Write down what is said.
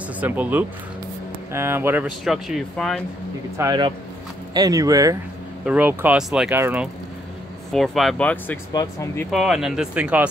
Just a simple loop, and whatever structure you find, you can tie it up anywhere. The rope costs like, I don't know, $4 or $5, $6 Home Depot, and then this thing costs